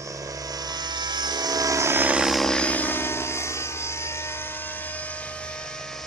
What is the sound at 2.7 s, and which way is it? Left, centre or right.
Music, left.